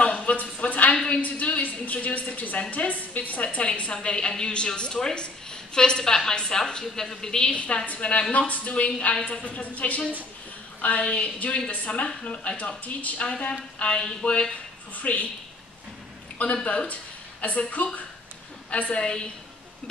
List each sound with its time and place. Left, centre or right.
0.0 s a sound: left
1.1 s a woman's voice: left; by 7.5 s centre
7.5 s a woman's voice: left
13.2 s a woman's voice: left
16.6 s a woman's voice: left